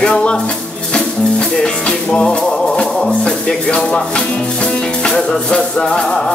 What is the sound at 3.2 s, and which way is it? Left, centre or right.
Speech, centre.